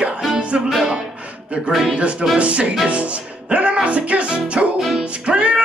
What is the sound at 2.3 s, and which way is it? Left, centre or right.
Speech, right.